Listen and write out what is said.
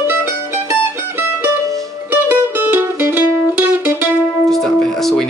Just that bit, that's all we